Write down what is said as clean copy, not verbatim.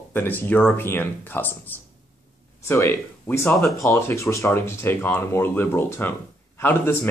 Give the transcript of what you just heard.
than its European cousins. So Abe, we saw that politics were starting to take on a more liberal tone. How did this